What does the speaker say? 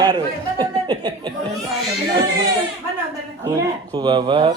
ખૂબ ખૂબ આભાર.